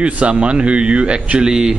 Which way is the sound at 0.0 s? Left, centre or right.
Right.